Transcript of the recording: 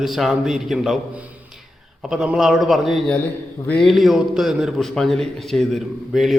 ശാന്തി ഇരിക്കുന്നുണ്ടാവും. അപ്പോൾ നമ്മൾ ആളോട് പറഞ്ഞു കഴിഞ്ഞാൽ വേളിയോത്ത് എന്നൊരു പുഷ്പാഞ്ജലി ചെയ്തു തരും.